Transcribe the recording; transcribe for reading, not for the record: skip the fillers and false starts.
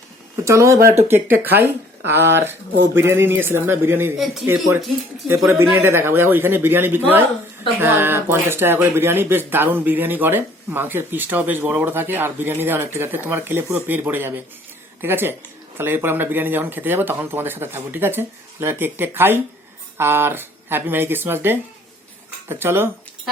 তো চলো এবার একটু কেক টেক খাই। আর ও বিরিয়ানি নিয়েছিলাম না, বিরিয়ানি এরপরে বিরিয়ানিটা দেখাবো। দেখো এখানে বিরিয়ানি বিক্রি হয় 50 টাকা করে বিরিয়ানি, বেশ দারুণ বিরিয়ানি করে, মাংসের পিসটাও বেশ বড় বড় থাকে, আর বিরিয়ানি দেওয়া অনেকটা, যাতে তোমার খেলে পুরো পেট ভরে যাবে, ঠিক আছে? তাহলে এরপর আমরা বিরিয়ানি যখন খেতে যাবো তখন তোমাদের সাথে থাকবো, ঠিক আছে? তাহলে কেক টেক খাই, আর happy merry Christmas day. তো চলো।